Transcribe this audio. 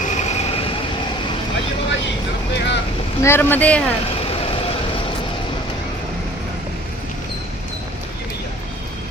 नर्मदे हर.